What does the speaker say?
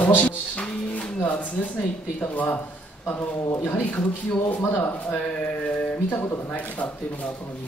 父が常々言っていたのは、やはり歌舞伎をまだ、見たことがない方っていうのがこの日